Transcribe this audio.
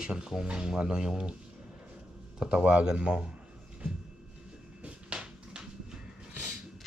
Kung ano yung tatawagan mo.